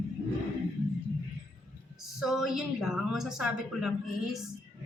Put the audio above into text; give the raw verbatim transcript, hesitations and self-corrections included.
So, yun lang. Masasabi ko lang is,